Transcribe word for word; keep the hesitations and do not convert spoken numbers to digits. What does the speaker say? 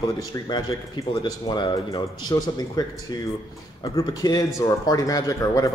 That do street magic, people that just wanna, you know, show something quick to a group of kids or a party magic or whatever.